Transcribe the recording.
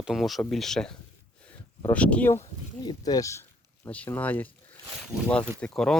Тому що більше рожків і теж починають вилазити корон.